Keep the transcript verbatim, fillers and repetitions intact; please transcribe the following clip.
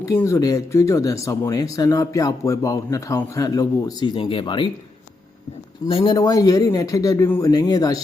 King ဆိုတဲ့ကြွေးကြော်သံဆောင်ပုဒ်နဲ့ဆန္ဒပြပွဲပေါင်းနှစ်ထောင်ခန့်လုပ်ဖို့စီစဉ်ခဲ့ပါတယ်။နိုင်ငံတော်ရဲတွေနဲ့ထိပ်တိုက်တွေ့မှုအနည်းငယ်သာ။